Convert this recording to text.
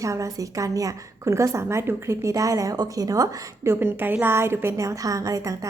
ชาวราศีกันย์เนี่ยคุณก็สามารถดูคลิปนี้ได้แล้วโอเคเนาะดูเป็น guideline ดูเป็นแนวทางอะไรต่างๆ